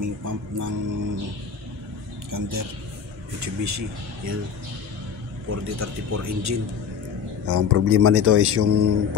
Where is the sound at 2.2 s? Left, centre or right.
Right.